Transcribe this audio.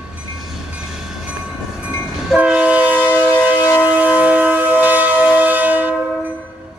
(no speech)